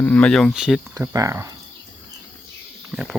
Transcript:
มะยงชิดหรือเปล่า เดี๋ยวผม